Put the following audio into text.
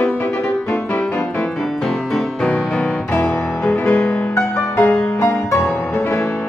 (no speech)